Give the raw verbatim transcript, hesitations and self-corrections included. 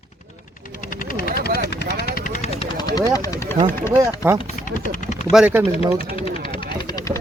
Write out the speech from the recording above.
હા હા, ઉભા, એક જ મિનિટમાં.